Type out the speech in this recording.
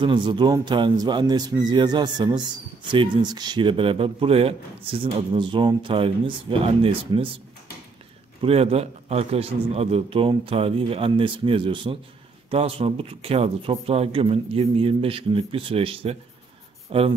Adınızı, doğum tarihinizi ve anne isminizi yazarsanız sevdiğiniz kişiyle beraber buraya sizin adınız, doğum tarihiniz ve anne isminiz. Buraya da arkadaşınızın adı, doğum tarihi ve anne ismini yazıyorsunuz. Daha sonra bu kağıdı toprağa gömün. 20-25 günlük bir süreçte aranızda.